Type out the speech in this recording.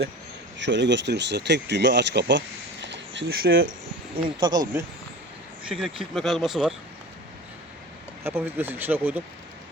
Şöyle göstereyim size. Tek düğme, aç kapa. Şimdi şuraya bunu takalım bir. Şu şekilde kilit mekanizması var. HEPA filtresini içine koydum.